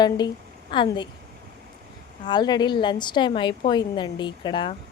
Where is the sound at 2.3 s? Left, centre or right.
Centre.